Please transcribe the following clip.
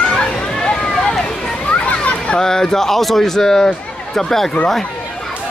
The also is the back, right?